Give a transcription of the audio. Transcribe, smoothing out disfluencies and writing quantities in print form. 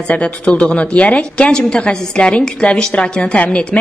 Nəzərdə tutulduğunu deyərək, gənc mütəxəssislərin kütləvi iştirakını təmin etmək.